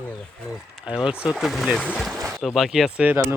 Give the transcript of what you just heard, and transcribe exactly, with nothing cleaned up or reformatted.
I also to village. তো বাকি আছে রানু।